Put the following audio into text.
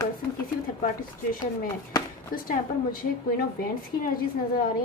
Person किसी भी third party situation में है तो इस टाइम पर मुझे queen of wands की एनर्जीज नज़र आ रही है।